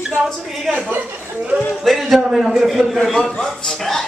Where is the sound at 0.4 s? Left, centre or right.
Centre.